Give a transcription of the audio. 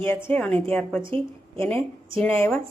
ગયા છે અને ત્યાર પછી એને ઝીણા એવા.